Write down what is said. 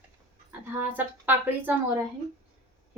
आता हा असा पाकळीचा मोर आहे.